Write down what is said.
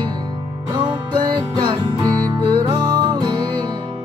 Don't think I can keep it all in.